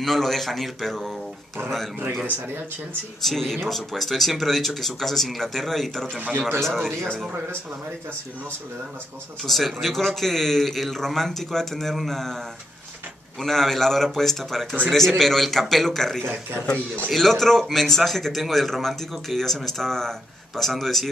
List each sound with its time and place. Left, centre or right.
0.0 s a man's voice: centre
3.3 s a man's voice: centre
6.1 s a man's voice: right
6.6 s a man's voice: centre
9.5 s a man's voice: centre
13.4 s a man's voice: centre
16.2 s speech: right
17.1 s a man's voice: centre